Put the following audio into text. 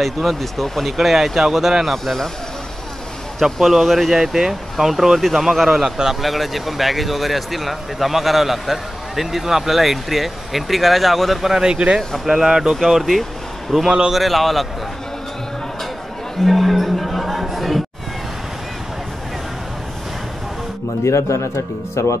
इथूनच दिसतो, पण इकडे यायच्या अगोदर आहे ना आपल्याला चप्पल वगैरे जे आहे ते काउंटरवरती जमा करावे लागतात. आपल्याकडे जे पण बॅगेज वगैरे असतील ना ते जमा करावे लागतात. Then तिथून आपल्याला एंट्री आहे. एंट्री करायच्या अगोदर पण आहे ना इकडे आपल्याला डोक्यावरती रुमाल वगैरे लावावं लागतं. मंदिरात जाण्यासाठी सर्वात